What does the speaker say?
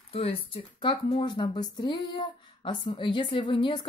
То есть как можно быстрее, если вы несколько